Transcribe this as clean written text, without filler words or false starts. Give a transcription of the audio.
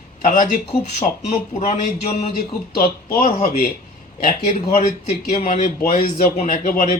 তারা যে খুব স্বপ্ন পূরণের জন্য যে খুব তৎপর হবে, একের ঘরের থেকে মানে বয়স যখন একেবারে।